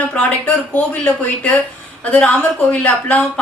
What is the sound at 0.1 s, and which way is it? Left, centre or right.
A woman's voice, left.